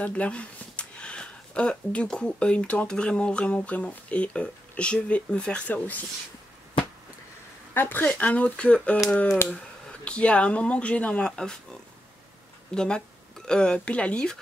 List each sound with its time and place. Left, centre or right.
0.0 s speech: centre
7.7 s speech: left; by 11.5 s centre
12.7 s speech: centre